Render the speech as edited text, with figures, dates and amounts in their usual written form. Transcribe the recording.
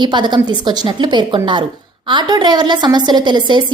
ఈ పథకం తీసుకొచ్చినట్లు పేర్కొన్నారు. ఆటో డ్రైవర్ల సమస్యలు తెలిసే.